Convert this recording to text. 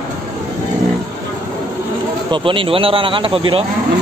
Babon indukan ora anakan rego piro?